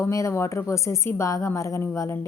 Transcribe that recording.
మీద వాటర్ పోసేసి బాగా మరగనివ్వాలండి.